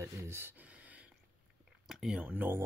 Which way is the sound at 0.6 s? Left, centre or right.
Right.